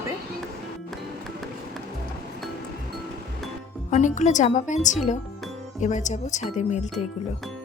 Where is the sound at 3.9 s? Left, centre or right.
Left.